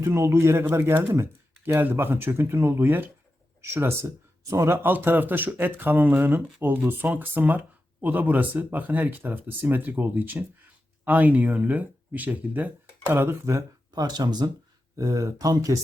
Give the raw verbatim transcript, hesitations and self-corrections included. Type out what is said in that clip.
Çöküntünün olduğu yere kadar geldi mi? Geldi. Bakın çöküntünün olduğu yer şurası. Sonra alt tarafta şu et kalınlığının olduğu son kısım var. O da burası. Bakın her iki tarafta simetrik olduğu için aynı yönlü bir şekilde taradık ve parçamızın e, tam kesim.